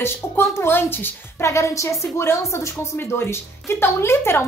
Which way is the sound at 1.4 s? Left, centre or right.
Left.